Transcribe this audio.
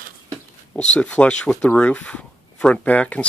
Will sit flush with the roof, front, back, and